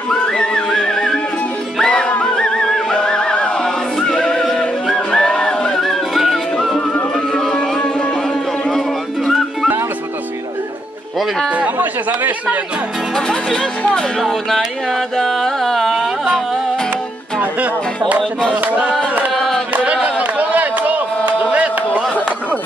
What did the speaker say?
Da mu ja svijetu. Davno smo to svirali. Volim to. A može za Vesnu jednu? A može još Čudna jada od Mostara. Čekaj, za koga je to? Za Vesnu, a?